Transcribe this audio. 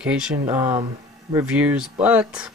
Reviews, but